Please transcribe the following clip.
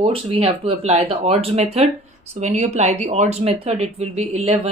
We have to apply the odds method. So when you apply the odds method, it will be 11.